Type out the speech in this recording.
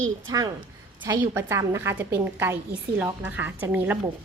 ช่างใช้อยู่ประจำนะคะ จะเป็นไก Easy Lock นะคะ จะมีระบบ